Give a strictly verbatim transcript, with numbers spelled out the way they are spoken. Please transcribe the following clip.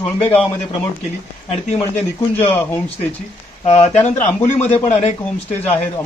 होळंबे गावामध्ये प्रमोट केली आणि ती म्हणजे निकुंज होमस्टेची. त्यानंतर आंबोलीमध्ये पण अनेक होमस्टेज आहेत.